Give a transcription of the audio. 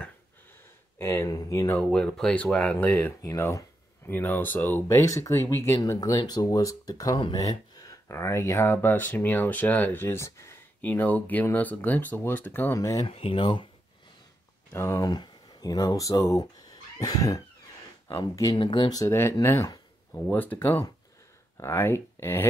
And, you know, where the place where I live, you know, so basically we getting a glimpse of what's to come, man. All right, Yahweh Shem Yahushua is just, you know, giving us a glimpse of what's to come, man, you know. You know, so I'm getting a glimpse of that now, of what's to come. All right, and